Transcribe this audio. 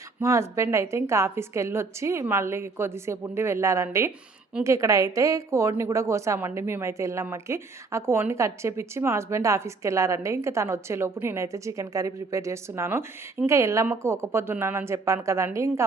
మా హస్బెండ్ అయితే ఇంకా ఆఫీస్కి వెళ్ళొచ్చి మళ్ళీ కొద్దిసేపు ఉండి వెళ్ళారండి. ఇంక ఇక్కడైతే కోడిని కూడా కోసామండి మేమైతే ఎల్లమ్మకి. ఆ కోడిని కట్ చేపిచ్చి మా హస్బెండ్ ఆఫీస్కి వెళ్ళారండి. ఇంకా తను వచ్చేలోపు నేనైతే chicken curry prepare చేస్తున్నాను. ఇంకా ఎల్లమ్మకు ఒక పొద్దున్నానని చెప్పాను కదండి. ఇంకా.